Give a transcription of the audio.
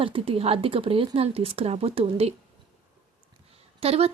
పరిస్థితి ఆర్థిక ప్రయోజనాలు తీసుకురాబోతూ ఉంది. తర్వాత.